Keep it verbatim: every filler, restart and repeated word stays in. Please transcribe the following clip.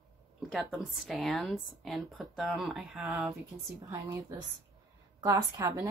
Get them stands and put them. I have, you can see behind me, this glass cabinet.